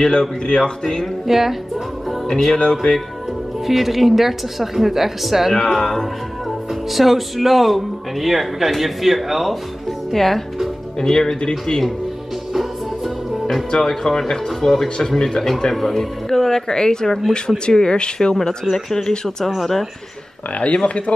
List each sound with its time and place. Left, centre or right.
0.0 s speech: left
1.2 s a woman's voice: centre
2.2 s speech: centre
3.6 s a woman's voice: centre
5.5 s speech: centre
6.7 s a woman's voice: centre
10.1 s speech: centre
11.0 s speech: centre
13.8 s speech: centre
15.7 s speech: centre; by 18.6 s left
18.7 s speech: centre
20.7 s speech: left